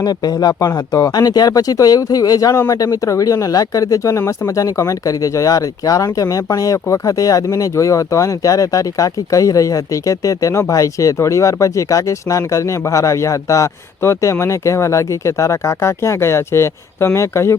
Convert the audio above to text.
અને પહેલા પણ હતો. અને ત્યાર પછી તો એવું થયું એ જાણવા માટે મિત્રો, વિડીયોને લાઈક કરી દેજો અને મસ્ત મજાની કોમેન્ટ કરી દેજો યાર, કારણ કે મેં પણ એક વખત એ આદમીને જોયો હતો અને ત્યારે તારી કાકી કહી રહી હતી કે તે તેનો ભાઈ છે. થોડી વાર પછી કાકી સ્નાન કરીને બહાર આવ્યા હતા તો તે મને કહેવા લાગી કે તારા કાકા ક્યાં ગયા છે? તો મેં કહ્યું.